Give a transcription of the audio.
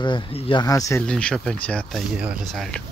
यहाँ से लिनशोपिंग से आता है ये वाला साइड।